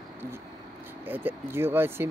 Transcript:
जियो का सिम।